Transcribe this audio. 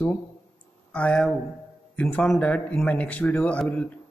So I have informed that in my next video I will